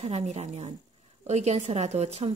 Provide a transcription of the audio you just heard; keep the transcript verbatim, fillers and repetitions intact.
사람이라면 의견서라도 첨.